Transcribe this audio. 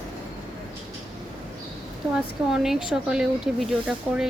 তো আজকে অনেক সকালে উঠে ভিডিওটা করে।